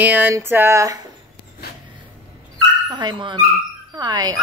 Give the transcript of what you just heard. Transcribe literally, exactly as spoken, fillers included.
And, uh, hi, Mommy. Hi.